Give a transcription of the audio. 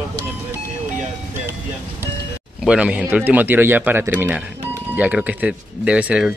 Bueno, mi gente, último tiro ya para terminar. Ya creo que este debe ser el